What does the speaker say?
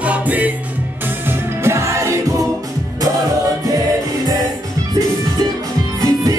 Ngapi? Jaribu lolote lile. Sisi.